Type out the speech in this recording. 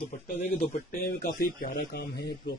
दुपट्टा देखिए, दुपट्टे में काफी प्यारा काम है।